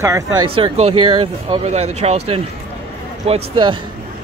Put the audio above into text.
Carthay Circle here over by the Charleston. What's the